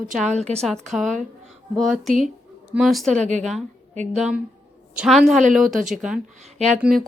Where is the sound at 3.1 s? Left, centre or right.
Right.